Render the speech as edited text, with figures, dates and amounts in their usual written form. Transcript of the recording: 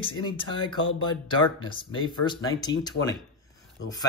Inning tie called by darkness, May 1st, 1920. Little fact.